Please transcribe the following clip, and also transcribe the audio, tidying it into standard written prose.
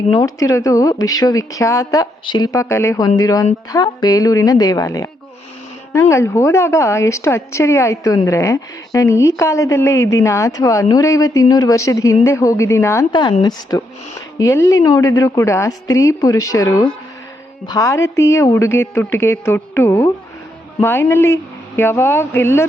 ನೋಡ್ತಿರೋದು ವಿಶ್ವವಿಖ್ಯಾತ ಶಿಲ್ಪಕಲೆ ಹೊಂದಿರುವಂಥ ಬೇಲೂರಿನ ದೇವಾಲಯ. ನಂಗೆ ಅಲ್ಲಿ ಹೋದಾಗ ಎಷ್ಟು ಅಚ್ಚರಿ ಆಯಿತು ಅಂದರೆ, ನಾನು ಈ ಕಾಲದಲ್ಲೇ ಇದ್ದೀನಾ ಅಥವಾ 150-200 ವರ್ಷದ ಹಿಂದೆ ಹೋಗಿದ್ದೀನಾ ಅಂತ ಅನ್ನಿಸ್ತು. ಎಲ್ಲಿ ನೋಡಿದ್ರೂ ಕೂಡ ಸ್ತ್ರೀ ಪುರುಷರು ಭಾರತೀಯ ಉಡುಗೆ ತೊಟ್ಟಿಗೆ ತೊಟ್ಟು ಬಾಯಿನಲ್ಲಿ ಯಾವಾಗ ಎಲ್ಲರೂ.